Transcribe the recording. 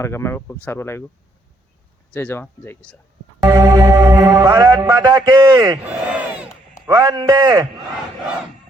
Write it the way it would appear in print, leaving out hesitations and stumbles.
મારા ગામમાં ખૂબ સારું લાગ્યું. જય જવાન, જય કિસાન. ભારત માતા કી વંદે.